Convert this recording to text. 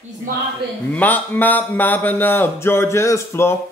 He's mopping. Mop, mop, mopping up George's floor.